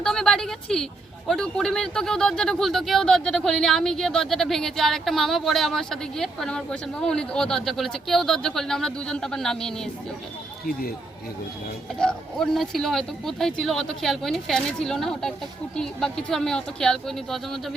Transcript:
তো আমি বাড়ি গেছি, ওটুকু 20 মিনিট তো কেউ দরজাটা খুলতো, কেউ দরজাটা খোলেনি। আমি গিয়ে দরজাটা ভেঙেছি, আর একটা মামা পরে আমার সাথে গিয়ে, পরে আমার কোশ্চেন মামা, উনি ও দরজা খুলেছে, কেউ দরজা খোলেনি। আমরা দুজন তারপর নামিয়ে নিয়ে এসেছি ওকে। কি দিয়ে ইয়ে করেছিলেন? এটা ওড়না ছিল হয়তো, কোথায় ছিল অত খেয়াল করিনি, ফ্যানে ছিল না, ওটা একটা খুঁটি বা কিছু, আমি অত খেয়াল করিনি। দরজা মরজা।